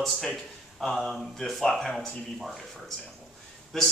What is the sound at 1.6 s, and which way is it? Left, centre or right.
A man's voice, centre.